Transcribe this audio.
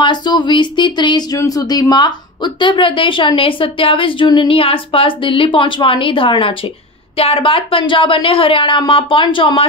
ચોમાસું 20થી 30 જૂન સુધીમાં ઉત્તર પ્રદેશ અને 27 જૂનની આસપાસ દિલ્હી પહોંચવાની ધારણા છે. ત્યારબાદ પંજાબ અને હરિયાણામાં પણ ચોમાસું.